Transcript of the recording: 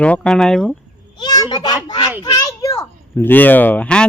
રોકાણ આવ્યું? લ્યો હા.